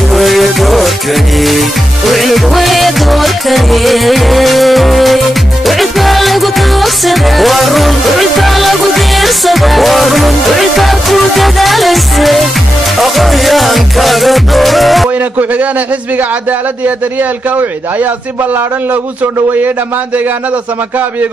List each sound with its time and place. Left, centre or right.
0.1 s music: centre
15.0 s a sound: right
17.2 s a man's voice: right